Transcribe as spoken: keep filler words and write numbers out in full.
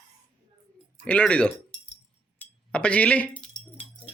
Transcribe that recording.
ಇಲ್ಲಿ ನೋಡಿದು ಅಪ್ಪಾಜಿ ಇಲ್ಲಿ.